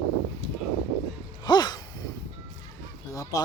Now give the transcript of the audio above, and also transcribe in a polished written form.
Ha!